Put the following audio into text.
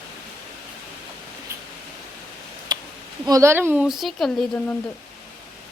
മുതൽ മ്യൂസിക് അല്ലേ ഇടുന്നുണ്ട്.